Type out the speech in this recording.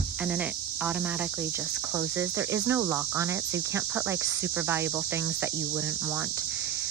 And then it automatically just closes. There is no lock on it, so you can't put like super valuable things that you wouldn't want.